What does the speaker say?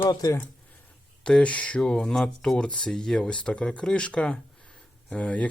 Те, що на торці є ось така кришка.